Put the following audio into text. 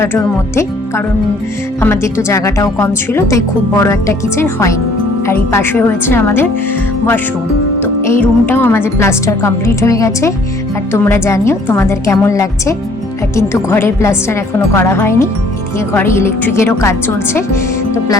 ছোটোর মধ্যে, কারণ আমাদের তো জায়গাটাও কম ছিল, তাই খুব বড় একটা কিচেন হয়নি। আর এই পাশে হয়েছে আমাদের ওয়াশরুম। তো এই রুমটাও আমাদের প্লাস্টার কমপ্লিট হয়ে গেছে। আর তোমরা জানিও তোমাদের কেমন লাগছে। আর কিন্তু ঘরের প্লাস্টার এখনও করা হয়নি। এদিকে ঘরে ইলেকট্রিকেরও কাজ চলছে। তো।